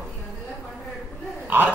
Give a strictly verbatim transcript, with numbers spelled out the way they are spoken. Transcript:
அதெல்லாம் பண்ற இடத்துல.